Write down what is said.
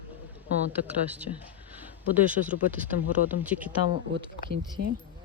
О, так краще. Буду я щось робити з тим городом, тільки там от в кінці.